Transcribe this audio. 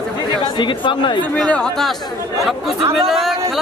Ticket পান নাই? মিলে হতাশ, সবকিছু মিলে।